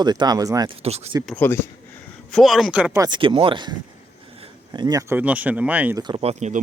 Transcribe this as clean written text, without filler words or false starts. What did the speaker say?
Там, ви знаєте, в Трускавці проходить форум "Карпатське море". Ніякого відношення немає ні до Карпат, ні до